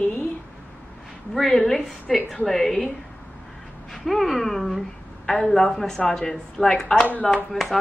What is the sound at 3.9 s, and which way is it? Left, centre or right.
A woman's voice, centre.